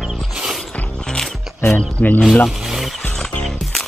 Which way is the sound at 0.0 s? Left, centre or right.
Centre.